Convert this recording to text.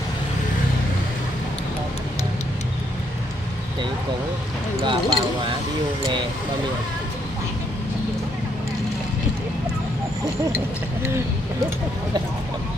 Chị cũng là bà ngoại điêu nè ba miền.